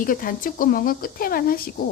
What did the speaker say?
이거 단추구멍은 끝에만 하시고.